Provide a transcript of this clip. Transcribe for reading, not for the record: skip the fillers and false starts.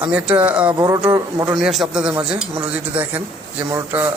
আমি একটা বড় মোটর নিয়ে আসছি আপনাদের মাঝে। মোটর একটু দেখেন যে মোটরটা।